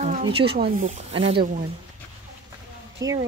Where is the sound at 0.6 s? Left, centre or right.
Centre.